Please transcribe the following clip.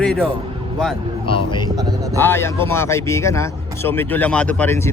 Fredo, 1. Okay. Ah, yan po mga kaibigan ha. So medyo lamado pa rin si